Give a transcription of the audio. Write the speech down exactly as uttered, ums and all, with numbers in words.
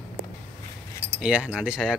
Iya, nanti saya